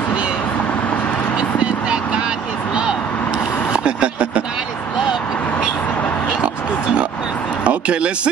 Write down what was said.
It says that God is love. So how is God is love if he hates a person? Okay, let's see.